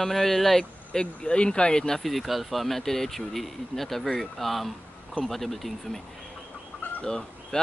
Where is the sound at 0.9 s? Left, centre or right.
Left.